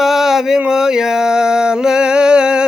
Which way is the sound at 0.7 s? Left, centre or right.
Centre.